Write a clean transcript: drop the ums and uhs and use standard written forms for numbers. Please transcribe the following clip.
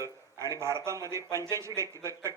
आणि भारतामध्ये 85%